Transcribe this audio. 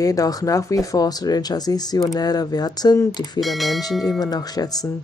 Jedoch nach wie vor zu den traditionellen Werten, die viele Menschen immer noch schätzen.